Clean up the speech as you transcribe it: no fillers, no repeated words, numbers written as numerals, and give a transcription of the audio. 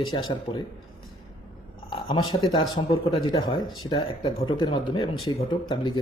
দেশে আসার পরে আমার সাথে তার সম্পর্কটা যেটা হয় সেটা একটা ঘটকের মাধ্যমে, এবং সেই ঘটক তাবলীগের।